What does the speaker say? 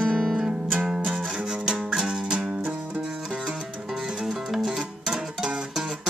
(no speech)